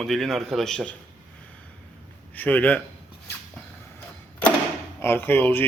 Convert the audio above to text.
Modelin arkadaşlar. Şöyle arka yolcu.